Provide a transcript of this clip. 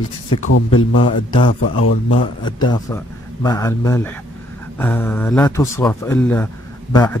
التي تكون بالماء الدافئ أو الماء الدافئ مع الملح لا تصرف إلا بعد.